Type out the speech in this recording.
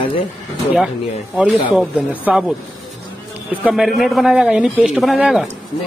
और ये सौंफ धनिया साबुत। इसका मैरिनेट बनाया जाएगा यानी पेस्ट बनाया जाएगा?